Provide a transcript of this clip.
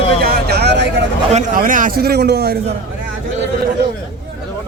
അവനെ ആശുപത്രി കൊണ്ടുപോകുന്ന കാര്യം സാറേ.